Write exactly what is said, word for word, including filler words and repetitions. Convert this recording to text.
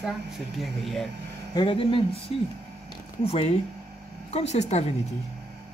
Ça, c'est bien réel. Regardez même ici. Vous voyez, comme c'est vient de dire.